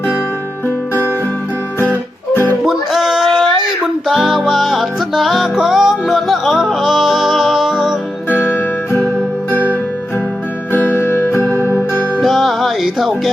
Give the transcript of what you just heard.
บุญเอ๋ยบุญตาวาสนาของนวลละออง ได้เท่าแก